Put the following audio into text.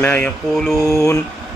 يقولون.